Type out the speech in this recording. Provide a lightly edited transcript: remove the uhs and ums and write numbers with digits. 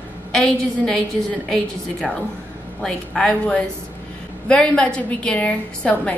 Ages and ages and ages ago. Like, I was very much a beginner soap maker.